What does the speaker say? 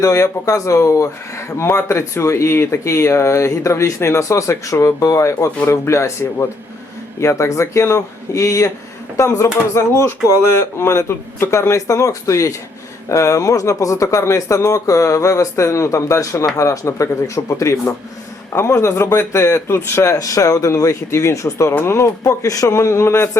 Я показував матрицю і такий гідравлічний насосик, що вибиває отвори в блясі. От. Я так закинув її. Там зробив заглушку, але у мене тут токарний станок стоїть. Можна поза токарний станок вивести, ну, там, далі на гараж, наприклад, якщо потрібно. А можна зробити тут ще один вихід і в іншу сторону. Ну, поки що мене це.